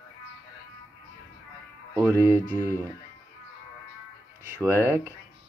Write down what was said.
Orelha de Shrek.